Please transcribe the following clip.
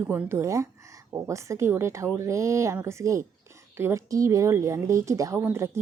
গন্ধ। হ্যাঁ, ও কাছ কি ওরে ঠাকুর রে। আমি কাছে কি তুই এবার কী বেরোলি? আমি দেখি কি দেখো বন্ধুরা কি।